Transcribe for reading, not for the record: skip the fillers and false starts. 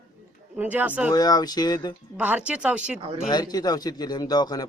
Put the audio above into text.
म्हणजे असं गोळ्या, औषध. बाहेरचेच औषध. बाहेरचीच औषध केली आम्ही दवाखान्यात.